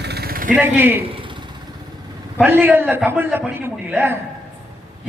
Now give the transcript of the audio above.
இன்னைக்கு பள்ளிகள்ல தமிழ்ல படிக்க முடியல.